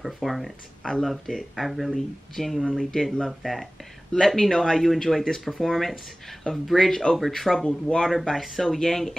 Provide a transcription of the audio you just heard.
Performance. I loved it. I really genuinely did love that. Let me know how you enjoyed this performance of Bridge Over Troubled Water by Sohyang.